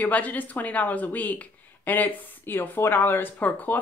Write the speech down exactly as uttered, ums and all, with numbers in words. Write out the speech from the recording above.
Your budget is twenty dollars a week and it's, you know, four dollars per coffee.